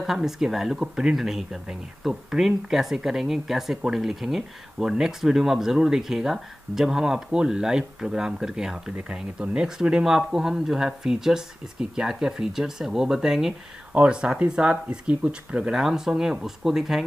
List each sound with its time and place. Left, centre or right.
0.0 s speech: centre
8.9 s speech: centre